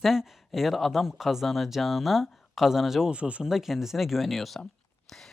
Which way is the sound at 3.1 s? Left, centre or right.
Right.